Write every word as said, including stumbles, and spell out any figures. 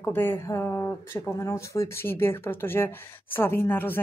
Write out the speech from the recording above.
Jakoby připomenout svůj příběh, protože slaví narozeniny.